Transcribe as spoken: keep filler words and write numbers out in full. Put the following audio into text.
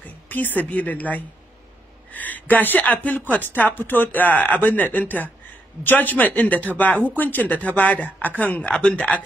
Fi sabilillahi. Gashi appeal court ta fito abin nan ɗinta, judgment ɗin da ta ba, hukuncin da ta bada akan abin da aka.